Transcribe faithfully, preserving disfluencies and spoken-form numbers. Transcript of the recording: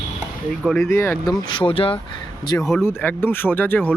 এই গলি দিয়ে একদম সোজা যে হলুদ, একদম সোজা যে হলুদ।